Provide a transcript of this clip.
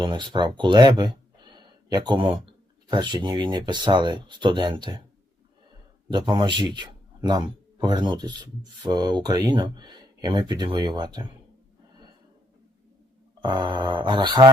Справ Кулеби, якому в перші дні війни писали студенти: "Допоможіть нам повернутися в Україну, і ми підемо воювати". Арахамія.